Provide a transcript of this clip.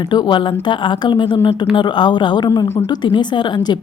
వాళ్ళంతా ఆకలి మీద ఉన్నట్టున్నారు, ఆవురు ఆవురం అనుకుంటూ తినేశారు అని చెప్పి.